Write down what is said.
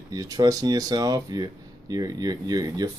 You're trusting yourself. You're